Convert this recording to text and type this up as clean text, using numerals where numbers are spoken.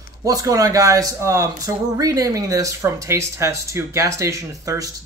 What's going on, guys? So we're renaming this from Taste Test to Gas Station Thirst.